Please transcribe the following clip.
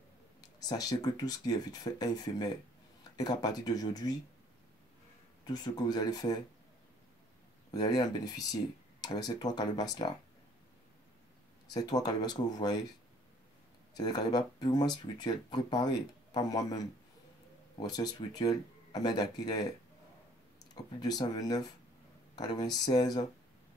Sachez que tout ce qui est vite fait est éphémère et qu'à partir d'aujourd'hui, tout ce que vous allez faire, vous allez en bénéficier avec ces trois calebasses-là. Ces trois calebasses que vous voyez, c'est des calebasses purement spirituelles, préparées par moi-même, professeur spirituel Ahmed Akilé, au plus 229 96.